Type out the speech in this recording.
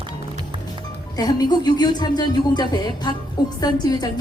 대한민국 6.25 참전 유공자회 박옥선 지회장님.